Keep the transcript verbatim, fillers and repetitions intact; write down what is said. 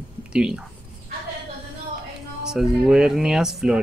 Divino. Esas huernias flores.